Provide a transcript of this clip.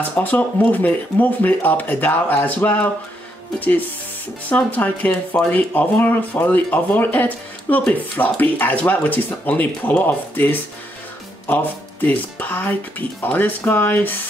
Also movement up and down as well, which is sometimes can fall over it. A little bit floppy as well, which is the only problem of this bike, be honest guys.